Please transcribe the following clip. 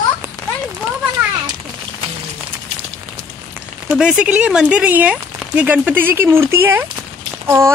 वो बनाया। तो बेसिकली ये मंदिर नहीं है, ये गणपति जी की मूर्ति है। और।